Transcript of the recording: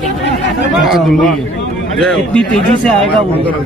इतनी तेजी से आएगा वो।